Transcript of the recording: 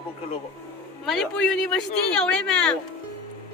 ꯃꯅꯤꯄꯨꯔ ꯌꯨꯅꯤꯚꯔꯁꯤꯇꯤ ꯌꯧꯔꯦ ꯃꯌꯥꯝ꯫